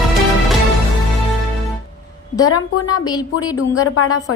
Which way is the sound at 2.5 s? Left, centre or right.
Left.